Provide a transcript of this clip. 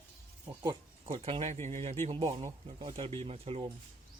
พอกดครั้งแรกอย่างที่ผมบอกเนาะแล้วก็เอาจาระบีมาชโลม